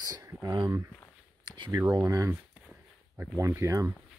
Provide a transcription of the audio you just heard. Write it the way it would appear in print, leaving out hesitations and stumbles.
Should be rolling in like 1 p.m.